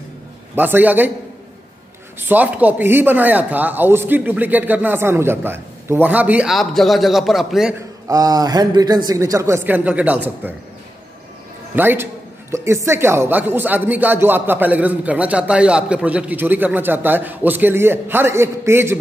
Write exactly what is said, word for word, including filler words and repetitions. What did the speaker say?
बात सही आ गई। सॉफ्ट कॉपी ही बनाया था और उसकी डुप्लीकेट करना आसान हो जाता है। तो वहां भी आप जगह जगह पर अपने hand written signature को स्कैन करके डाल सकते हैं, राइट। तो इससे क्या होगा कि उस आदमी का जो आपका प्लेगरिज्म करना चाहता है या आपके प्रोजेक्ट की चोरी करना चाहता है, उसके लिए हर एक पेज।